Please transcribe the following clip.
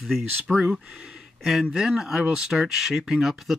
The sprue, and then I will start shaping up the